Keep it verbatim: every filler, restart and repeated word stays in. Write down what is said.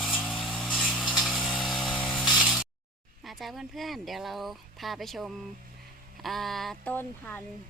มาจ้าเพื่อนๆ เดี๋ยวเราพาไปชม ต้นพันธุ์